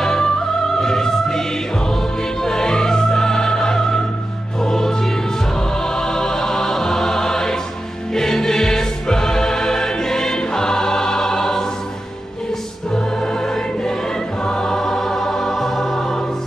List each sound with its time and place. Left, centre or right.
0.0 s music: centre
2.4 s music: centre
8.1 s choir: centre
12.9 s music: centre
14.4 s choir: centre
14.8 s music: centre